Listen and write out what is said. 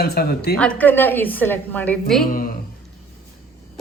ಅನ್ಸತೈತಿ. ಅದಕ್ಕೆ ನಾ ಇದು ಸೆಲೆಕ್ಟ್ ಮಾಡಿದ್ನಿ.